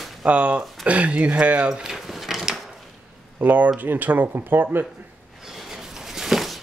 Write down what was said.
You have a large internal compartment.